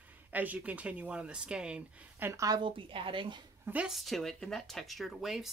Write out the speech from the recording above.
as you continue on in the skein. And I will be adding this to it in that textured wave.